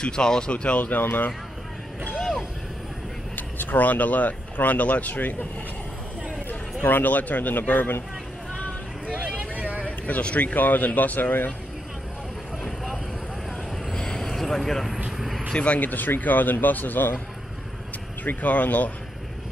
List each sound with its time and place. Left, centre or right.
0.0 s speech: centre; by 1.3 s left
2.0 s vehicle: centre
3.3 s speech: left
6.8 s speech: left
9.1 s vehicle: right
9.8 s speech: left
13.9 s vehicle: centre
15.5 s speech: left
18.2 s speech: left